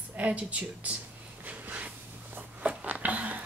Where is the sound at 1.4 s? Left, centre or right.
Right.